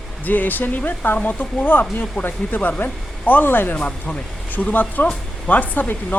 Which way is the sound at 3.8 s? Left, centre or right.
Left.